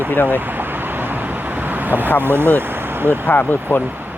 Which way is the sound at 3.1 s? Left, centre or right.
Left.